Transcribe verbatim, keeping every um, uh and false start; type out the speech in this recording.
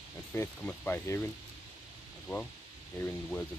And faith cometh by hearing as well, hearing the words of